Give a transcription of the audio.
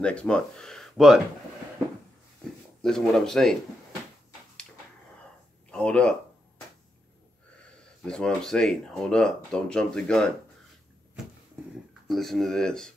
Next month. But listen to what I'm saying. Hold up. Listen to what I'm saying. Hold up. Don't jump the gun. Listen to this.